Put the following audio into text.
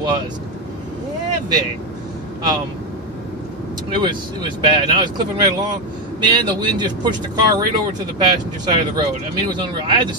Was heavy. It was bad. And I was clipping right along. Man, the wind just pushed the car right over to the passenger side of the road. I mean, it was unreal. I had to